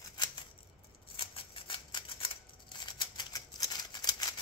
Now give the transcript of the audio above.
(no speech)